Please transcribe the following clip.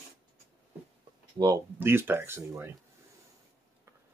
Well, these packs anyway.